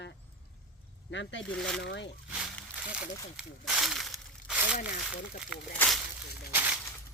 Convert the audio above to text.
น้ำใต้ดินเราน้อย เขาก็เลยต้องปลูกแบบนี้เพราะว่านาฝนก็ปลูกได้นะคะปลูกได้